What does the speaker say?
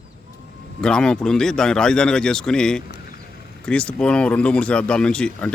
గ్రామం ఇప్పుడు ఉంది. దాన్ని రాజధానిగా చేసుకుని క్రీస్తు పూర్వం 2-3 శతాబ్దాల నుంచి, అంటే